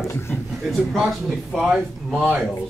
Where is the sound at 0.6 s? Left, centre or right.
Centre.